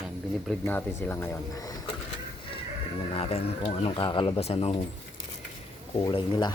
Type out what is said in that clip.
Yan, binibreed natin sila ngayon. Tignan natin kung anong kakalabasan ng kulay nila.